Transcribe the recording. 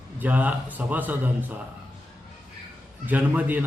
ज्या सभासदांचा जन्मदिन.